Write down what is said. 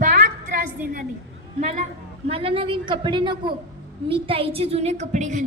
त्रास देणार नाही. मला मला नवीन कपडे नको, मी ताईचे जुने कपडे घालेन.